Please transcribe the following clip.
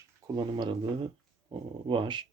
Kullanım aralığı var.